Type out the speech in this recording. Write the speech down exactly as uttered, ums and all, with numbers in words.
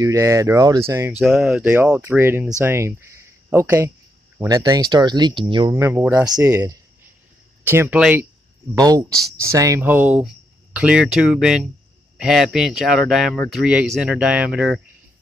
Do that. They're all the same size. They all thread in the same. Okay. When that thing starts leaking, you'll remember what I said. Template, bolts, same hole, clear tubing, half inch outer diameter, three eighths inner diameter.